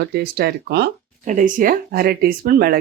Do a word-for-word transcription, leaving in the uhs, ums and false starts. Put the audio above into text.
டேஸ்ட்டாக இருக்கும். கடைசியாக அரை டீஸ்பூன் மிளகு.